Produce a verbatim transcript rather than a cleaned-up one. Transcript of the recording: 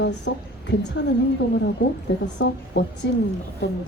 썩 괜찮은 행동을 하고 내가 썩 멋진 어떤.